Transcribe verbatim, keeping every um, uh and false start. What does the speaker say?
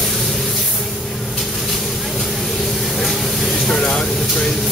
Did you start out in the trade?